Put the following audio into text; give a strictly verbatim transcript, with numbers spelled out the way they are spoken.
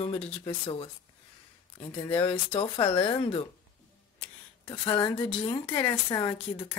Número de pessoas. Entendeu? Eu estou falando, tô falando de interação aqui do